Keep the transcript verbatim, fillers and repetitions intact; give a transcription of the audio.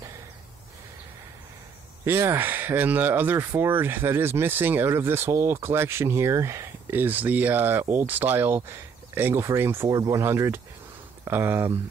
Yeah, and the other Ford that is missing out of this whole collection here is the uh, old style angle frame Ford one hundred. Um,